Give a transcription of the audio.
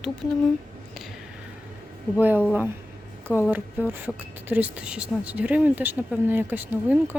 Наступними. Wella Color Perfect 316 гривень, теж, напевно, якась новинка.